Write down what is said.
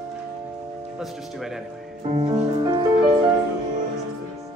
Let's just do it anyway.